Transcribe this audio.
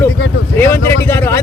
రేవంత్ రెడ్డి గారు.